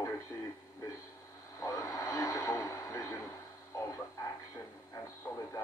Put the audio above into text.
To achieve this beautiful vision of action and solidarity.